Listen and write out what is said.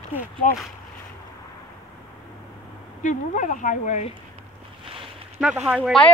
Cool. Wow. Dude, we're by the highway. Not the highway. I